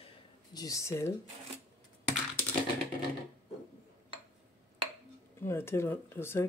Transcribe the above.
Du sel. Mettez le sel.